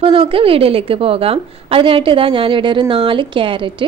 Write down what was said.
അപ്പോൾ നമുക്ക് വീഡിയോയിലേക്ക് പോകാം. അതിനായിട്ട് ഇതാ ഞാനിവിടെ ഒരു 4 ക്യാരറ്റ്